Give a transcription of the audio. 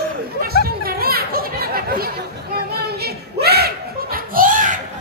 Astungkara aku kita dapat ngomong nggih. Wah, mau bangun.